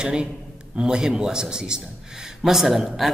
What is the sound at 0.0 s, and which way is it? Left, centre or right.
A man's voice, centre.